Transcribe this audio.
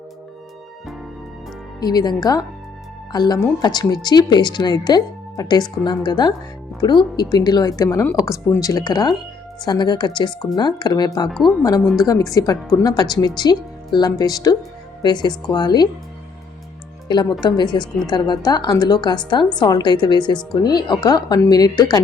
ఈ విధంగా అల్లము పచ్చిమిర్చి పేస్ట్ని అయితే పట్టేసుకున్నాం కదా. ఇప్పుడు ఈ పిండిలో అయితే మనం ఒక స్పూన్ జీలకర్ర, సన్నగా కట్ చేసుకున్న కరివేపాకు, మనం ముందుగా మిక్సీ పట్టుకున్న పచ్చిమిర్చి అల్లం పేస్ట్ వేసేసుకోవాలి. ఇలా మొత్తం వేసేసుకున్న తర్వాత అందులో కాస్త సాల్ట్ అయితే వేసేసుకుని ఒక 1 మినిట్.